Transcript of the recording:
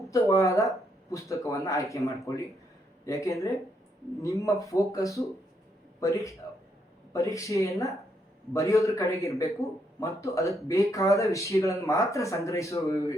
ಸೂಕ್ತವಾದ ಪುಸ್ತಕವನ್ನು ಆಯ್ಕೆ ಮಾಡಿಕೊಳ್ಳಿ. ಯಾಕೆಂದರೆ ನಿಮ್ಮ ಫೋಕಸ್ಸು ಪರೀಕ್ಷೆಯನ್ನು ಬರೆಯೋದ್ರ ಕಡೆಗೆ ಇರಬೇಕು ಮತ್ತು ಅದಕ್ಕೆ ಬೇಕಾದ ವಿಷಯಗಳನ್ನು ಮಾತ್ರ ಸಂಗ್ರಹಿಸುವ.